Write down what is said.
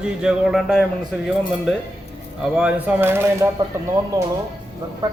GJ golden ഡയമണ്ട്സിലേക്ക് വന്നിട്ടുണ്ട്. അപ്പോൾ ആദ്യം സമയങ്ങളതിന്റെ പെട്ടെന്ന് വന്നോളൂ. ഇതൊക്കെ.